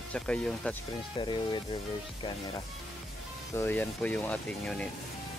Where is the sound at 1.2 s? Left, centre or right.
Centre.